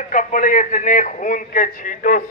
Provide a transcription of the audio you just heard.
कपड़े इतने खून के छींटों।